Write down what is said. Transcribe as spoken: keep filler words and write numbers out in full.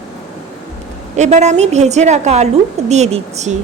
এবার আমি ভেজে রাখা আলু দিয়ে দিচ্ছি।